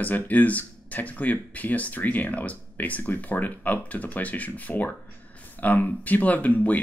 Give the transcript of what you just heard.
It is technically a PS3 game that was basically ported up to the PlayStation 4. People have been waiting.